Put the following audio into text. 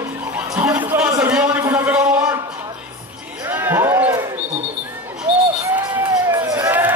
Segundo, we only put up.